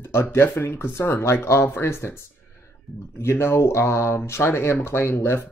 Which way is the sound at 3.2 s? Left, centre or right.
Left.